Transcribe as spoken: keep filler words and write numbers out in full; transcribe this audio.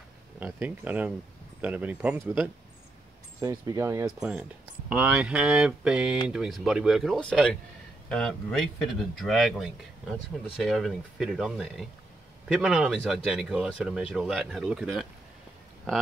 I think. I don't, don't have any problems with it. Seems to be going as planned. I have been doing some body work and also uh, refitted the drag link. I just wanted to see how everything fitted on there. Pitman arm is identical. I sort of measured all that and had a look at it.